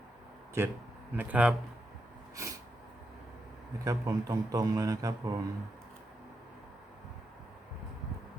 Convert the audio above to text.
7นะครับ นะครับผมตรงๆเลยนะครับผม